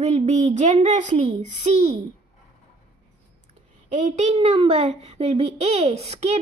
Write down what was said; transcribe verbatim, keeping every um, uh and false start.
Will be generously, C. eighteen number will be A, skip.